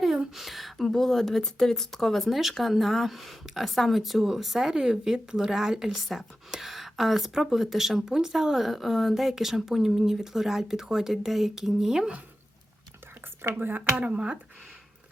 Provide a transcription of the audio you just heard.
Була 20% знижка на саме цю серію від L'Oreal Elseve. Спробувати шампунь взяла. Деякі шампуні мені від L'Oreal підходять, деякі ні. Так, спробую аромат.